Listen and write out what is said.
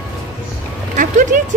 Aku di.